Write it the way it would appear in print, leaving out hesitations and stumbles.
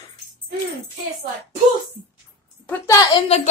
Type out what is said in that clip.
Tastes like pussy. Put that in the.